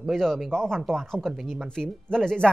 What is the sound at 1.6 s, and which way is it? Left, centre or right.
Speech, centre.